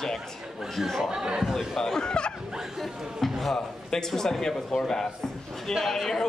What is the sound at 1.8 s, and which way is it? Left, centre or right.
Speech, left.